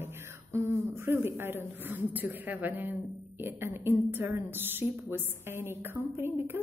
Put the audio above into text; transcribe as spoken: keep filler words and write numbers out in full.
Mm, really, I don't want to have an, an internship with any company because